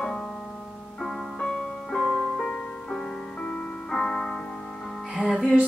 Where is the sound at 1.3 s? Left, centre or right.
Centre.